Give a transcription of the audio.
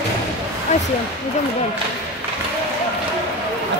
I see him. He's on the bench.